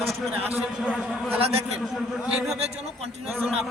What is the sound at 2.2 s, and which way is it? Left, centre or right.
Speech, centre.